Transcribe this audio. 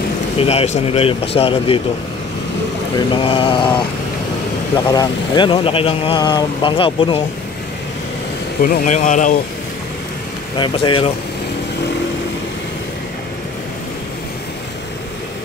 Inayos na nila yung pasalan dito. May mga lakaran. Ayan oh, laki ng bangka, puno. Puno ngayong araw. Maraming pasahero.